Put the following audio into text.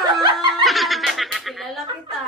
Kilala kita.